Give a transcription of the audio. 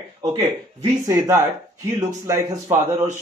Okay, we say that he looks like his father or